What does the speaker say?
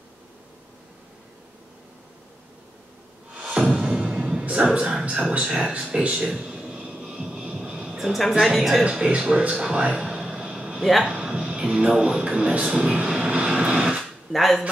Sometimes I wish I had a spaceship. Sometimes I do too. Space where it's quiet. Yeah. And no one can mess with me. That is